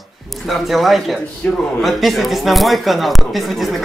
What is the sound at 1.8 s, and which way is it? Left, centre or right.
Speech, centre.